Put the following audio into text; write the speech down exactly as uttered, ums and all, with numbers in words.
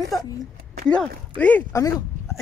Mira, eh, amigo.